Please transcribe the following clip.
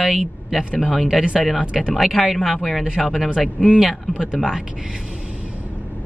I left them behind. I decided not to get them. I carried them halfway around the shop and I was like, nah, and put them back.